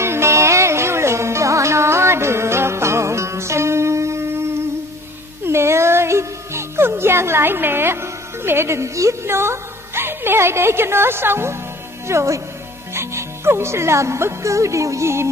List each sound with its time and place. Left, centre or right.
0.0 s music: right
12.1 s a woman's voice: right